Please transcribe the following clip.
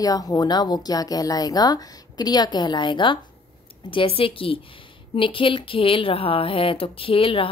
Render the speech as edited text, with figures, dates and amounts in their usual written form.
या होना, वो क्या कहलाएगा? क्रिया कहलाएगा। जैसे कि निखिल खेल रहा है, तो खेल रहा।